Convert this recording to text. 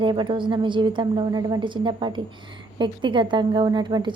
రేపటి రోజున మీ జీవితంలో ఉన్నటువంటి చిన్నపాటి వ్యక్తిగతంగా ఉన్నటువంటి.